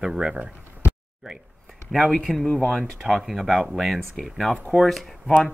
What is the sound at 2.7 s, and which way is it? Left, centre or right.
Speech, centre.